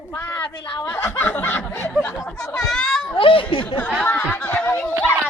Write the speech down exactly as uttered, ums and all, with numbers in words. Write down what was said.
ป้าสิเราอะ ป้า